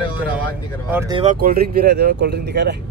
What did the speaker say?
और देवा cold drink P रहा है, देवा cold drink दिखा रहा है।